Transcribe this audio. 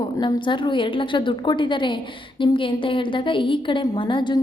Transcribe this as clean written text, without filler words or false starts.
ನಮ್ಮ ಸರ್ರು 2 ಲಕ್ಷ ದುಡ್ಡು ಕೊಟ್ಟಿದ್ದಾರೆ ನಿಮಗೆ ಅಂತ ಹೇಳಿದಾಗ ಈ ಕಡೆ ಮನೋಜ್.